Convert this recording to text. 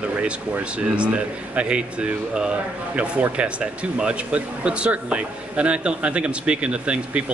The race course is that I hate to forecast that too much, but certainly, and I think I'm speaking to things people.